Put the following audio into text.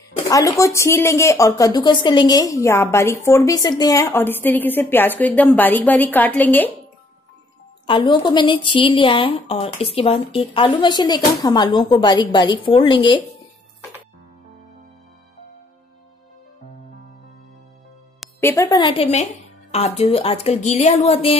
आलू को छील लेंगे और कद्दूकस कर लेंगे या आप बारीक फोड़ भी सकते हैं। और इस तरीके से प्याज को एकदम बारीक बारीक काट लेंगे। आलूओं को मैंने छील लिया है और इसके बाद एक आलू मशीन लेकर हम आलूओं को बारीक बारीक फोड़ लेंगे। पेपर पराठे में आप जो आजकल गीले आलू आते हैं।